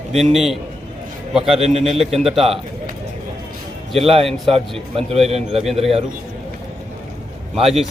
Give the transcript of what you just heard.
దీన్ని ఒక 2 నెలల కిందట జిల్లా ఇన్ఛార్జ్ మంత్రివర్యులైన రవీంద్ర గారు, మాజీ